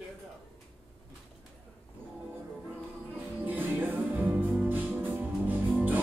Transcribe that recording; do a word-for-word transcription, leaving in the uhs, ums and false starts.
Stand up. Giddy up.